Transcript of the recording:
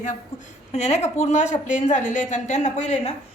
ह्या म्हणजे नाही का पूर्ण अशा प्लेन झालेल्या आहेत आणि त्यांना पहिले ना.